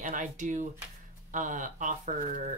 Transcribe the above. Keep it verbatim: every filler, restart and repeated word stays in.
And I do uh, offer.